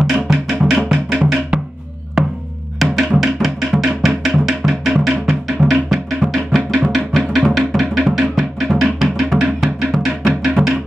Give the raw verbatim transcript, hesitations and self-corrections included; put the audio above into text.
(no speech)